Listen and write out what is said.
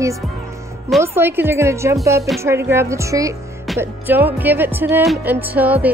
Most likely they're going to jump up and try to grab the treat, but don't give it to them until they